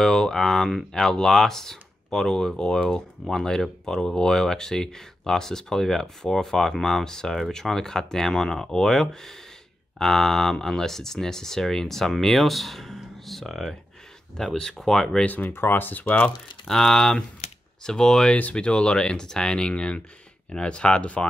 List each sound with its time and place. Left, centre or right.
0.0 s speech: centre
15.2 s speech: left
16.6 s speech: centre
18.3 s speech: left